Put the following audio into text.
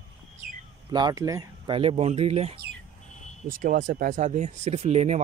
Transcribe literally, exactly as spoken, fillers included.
Plot लें, पहले boundary लें, उसके बाद से पैसा दें। सिर्फ लेने।